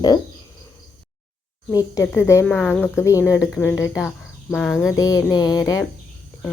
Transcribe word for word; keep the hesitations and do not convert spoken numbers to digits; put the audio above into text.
മുറ്റത്ത് ഇതേ മാങ്ങയൊക്കെ വീണ് എടുക്കുന്നുണ്ട് കേട്ടോ. മാങ്ങ ദേ നേരെ.